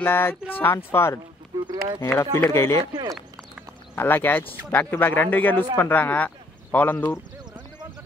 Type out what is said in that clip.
Chance for நேராக fielder கையிலே நல்லா catch. Back to back 2 wicket lose பண்ணுறாங்க பாலந்தூர்.